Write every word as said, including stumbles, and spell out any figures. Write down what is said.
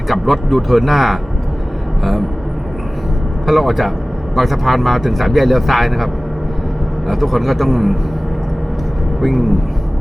กลับรถยูเทิร์นหน้า เอ่อ ถ้าเราออกจากบางสะพานมาถึงสามแยกเลี้ยวซ้ายนะครับ เอ่อทุกคนก็ต้อง วิ่ง